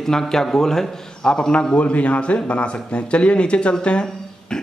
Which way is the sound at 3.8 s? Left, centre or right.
Left.